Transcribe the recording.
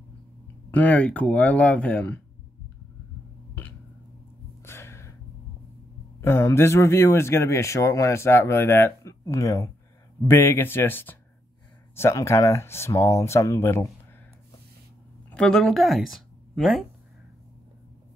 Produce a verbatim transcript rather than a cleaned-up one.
Very cool. I love him. Um, this review is gonna be a short one. It's not really that, you know, big. It's just something kinda small and something little. For little guys, right?